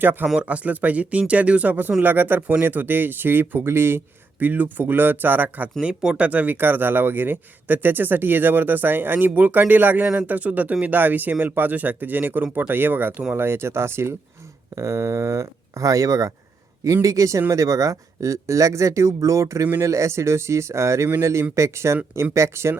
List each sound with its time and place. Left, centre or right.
0.0 s speech: right
4.4 s speech: right
5.8 s speech: centre; by 14.2 s right
14.8 s speech: right